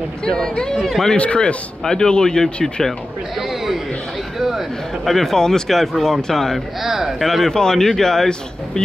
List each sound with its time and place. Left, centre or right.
0.2 s a man's voice: centre
0.7 s speech: centre
1.1 s a man's voice: left
1.9 s a man's voice: centre
3.3 s chatter: centre
4.4 s a sound: centre
5.0 s a man's voice: centre
6.8 s speech: centre
7.2 s speech: centre
7.5 s a man's voice: centre